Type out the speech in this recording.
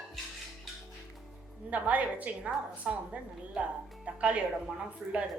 இந்த மாதிரி வச்சிங்கன்னா ரசம் வந்து நல்லா தக்காளியோட மனம் ஃபுல்லாக இதில்.